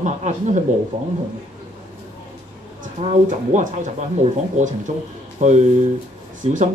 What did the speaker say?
下啊，點樣去模仿同抄襲，唔好話抄襲啦，喺模仿過程中去小心。